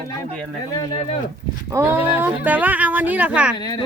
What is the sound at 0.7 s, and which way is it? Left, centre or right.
Speech, centre.